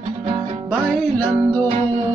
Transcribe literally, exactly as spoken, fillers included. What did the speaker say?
Bailando.